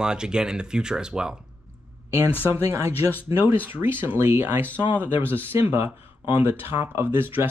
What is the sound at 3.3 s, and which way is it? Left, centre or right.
Speech, right.